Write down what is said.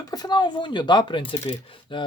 По фіналу Вуньо, да, в принципі.